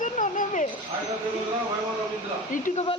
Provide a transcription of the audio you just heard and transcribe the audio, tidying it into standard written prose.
জন্য নেবে। ఇటుక.